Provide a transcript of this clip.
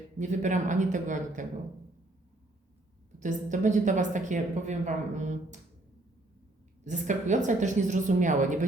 Nie wybieram ani tego, ani tego. To będzie dla Was takie, powiem Wam, zaskakujące, ale też niezrozumiałe. Nie